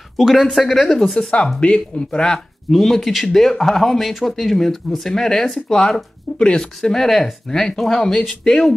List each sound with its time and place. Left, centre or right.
0.2 s speech: centre
1.6 s speech: left
2.7 s speech: centre
6.3 s speech: left
6.6 s speech: centre